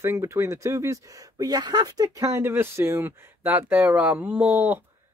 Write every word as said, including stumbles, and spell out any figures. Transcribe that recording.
Thing between the two of you, but you have to kind of assume that there are more.